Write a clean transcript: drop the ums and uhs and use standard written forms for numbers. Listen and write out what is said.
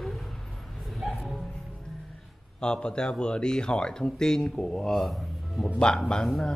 Patel vừa đi hỏi thông tin của một bạn bán.